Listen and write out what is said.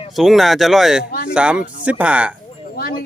สูงน่าจะ135